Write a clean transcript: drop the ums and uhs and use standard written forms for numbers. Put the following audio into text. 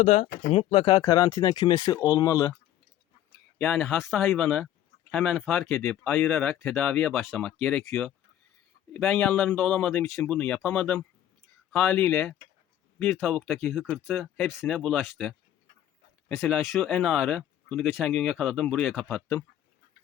Da mutlaka karantina kümesi olmalı. Yani hasta hayvanı hemen fark edip ayırarak tedaviye başlamak gerekiyor. Ben yanlarında olamadığım için bunu yapamadım. Haliyle bir tavuktaki hıkırtı hepsine bulaştı. Mesela şu en ağırı, bunu geçen gün yakaladım, buraya kapattım.